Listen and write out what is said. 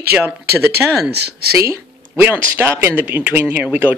Jump to the tens, see? We don't stop in the between here. We go